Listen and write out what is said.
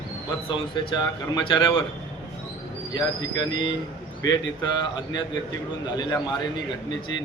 पतसंस्थेच्या कर्मचाऱ्यावर या ठिकाणी पेठ इथं अज्ञात व्यक्तीकडून झालेल्या मारेनी घटनेची.